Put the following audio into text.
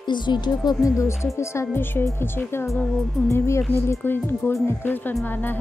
इस वीडियो को अपने दोस्तों के साथ भी शेयर कीजिएगा, अगर वो उन्हें भी अपने लिए कोई गोल्ड नेकलेस बनवाना है।